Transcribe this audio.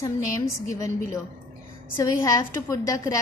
Some names given below. So we have to put the correct